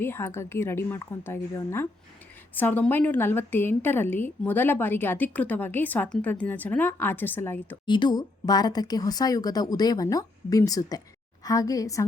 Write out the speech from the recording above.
ಹಾಗಾಗಿ ರೆಡಿ ಮಾಡ್ಕೊತಾ ಇದ್ದೀವಿ ಅವನ್ನ. 1948ರಲ್ಲಿ ಮೊದಲ ಬಾರಿಗೆ ಅಧಿಕೃತವಾಗಿ ಸ್ವಾತಂತ್ರ್ಯ ದಿನಾಚರಣೆ ಆಚರಿಸಲಾಗಿತ್ತು. ಇದು ಭಾರತಕ್ಕೆ ಹೊಸ ಯುಗದ ಉದಯವನ್ನು ಬಿಂಬಿಸುತ್ತೆ. ಹಾಗೆ.